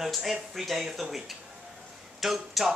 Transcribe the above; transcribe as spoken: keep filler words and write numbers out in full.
Notes every day of the week. Doped up.